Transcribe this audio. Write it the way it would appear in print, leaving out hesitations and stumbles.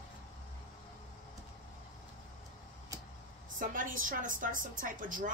Somebody is trying to start some type of drama.